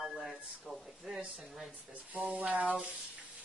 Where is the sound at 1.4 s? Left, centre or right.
Centre.